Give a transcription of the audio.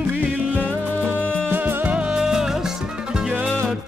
Μιλάς, γιατί.